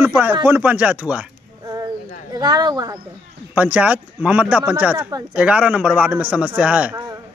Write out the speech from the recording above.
कौन पंचायत हुआ? 11 ward. Panchayat Mohammada panchayat 11 number ward में समस्या है।